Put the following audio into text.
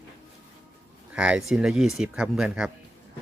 ขายชิ้นละ20ครับเพื่อนครับ